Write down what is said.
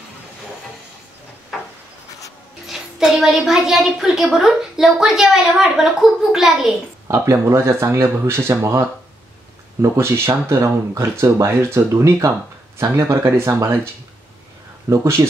तरीवाली भाजी आणि फुलके बनवून लवकर जेवायला वाढ, मला खूप भूक लागली. आपल्या मुलाच्या चांगल्या भविष्याच्या मोहात नकोशी शांत राहून घरचं बाहेरचं दोन्ही काम चांगल्या प्रकारे सांभाळायची. नकोशी.